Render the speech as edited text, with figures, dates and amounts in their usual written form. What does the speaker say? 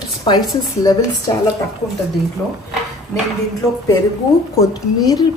Spices levels చాలా తక్కువ ఉంటుంది దీంట్లో. నేను దీంట్లో పెరుగు, కొత్తిమీర,